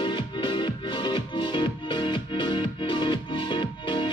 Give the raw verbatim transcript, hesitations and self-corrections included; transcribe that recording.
(no speech)